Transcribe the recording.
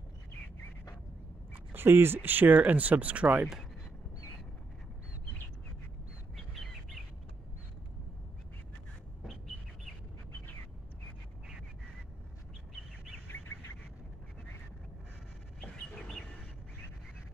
Please share and subscribe.